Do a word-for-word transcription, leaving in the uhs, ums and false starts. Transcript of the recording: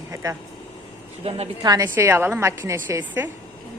Hadi. Şuradan da bir tane şey alalım, makine şeysi.